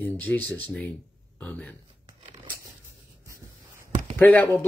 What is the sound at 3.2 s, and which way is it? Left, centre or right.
Spray, right.